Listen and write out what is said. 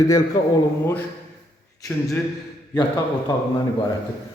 Delka olunmuş ikinci yataq otağından ibarətdir.